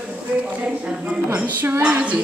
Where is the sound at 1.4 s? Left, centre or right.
Right.